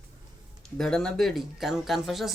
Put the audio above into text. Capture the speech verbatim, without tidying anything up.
বেড়া না বেডি, কান কান ফাঁসা।